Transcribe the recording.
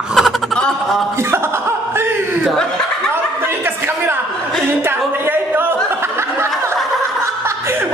Tingin ka sa camera. Tingin ka. Tingin ko.